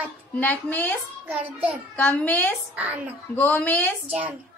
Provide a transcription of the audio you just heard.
Neck means गर्दन। Come means आना। Go means जाना।